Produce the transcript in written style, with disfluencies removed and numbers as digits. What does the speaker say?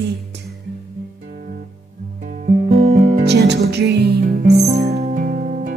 Gentle dreams.